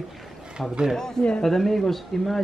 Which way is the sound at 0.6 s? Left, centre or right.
Centre.